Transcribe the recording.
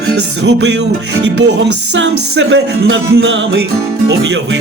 згубив і Богом сам себе над нами об'явив.